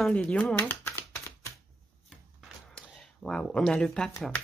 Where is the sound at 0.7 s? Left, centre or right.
Left.